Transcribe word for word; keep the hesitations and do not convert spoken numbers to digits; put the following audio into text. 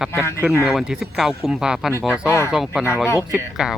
ครับจัดขึ้นเมื่อวันที่ สิบเก้า กุมภาพันธ์ พศ สองพันห้าร้อยหกสิบเก้า.